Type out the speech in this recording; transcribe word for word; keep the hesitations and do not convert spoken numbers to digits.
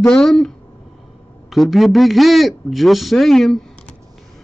Done. Could be a big hit. Just saying.